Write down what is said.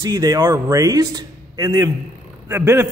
See, they are raised, and the benefit.